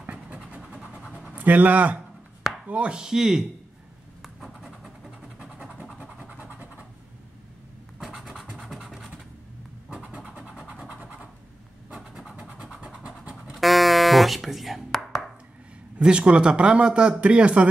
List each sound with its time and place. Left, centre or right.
0.0 s vehicle: right
1.3 s speech: right; by 3.4 s centre
4.2 s a sound: centre
5.9 s vehicle: right
8.0 s scratch: centre
9.8 s vehicle: centre
10.8 s a sound: centre
11.9 s vehicle: centre
13.5 s music: centre
16.0 s speech: centre